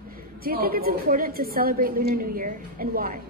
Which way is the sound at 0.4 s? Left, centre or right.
Right.